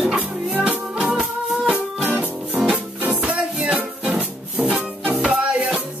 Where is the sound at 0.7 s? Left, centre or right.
Right.